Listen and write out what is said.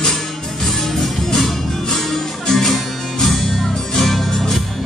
(no speech)